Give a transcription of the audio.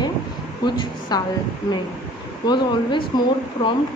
कुछ साल में। Was always more prompt.